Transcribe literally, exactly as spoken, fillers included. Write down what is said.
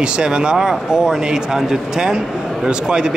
seven R or an eight hundred ten. There's quite a bit.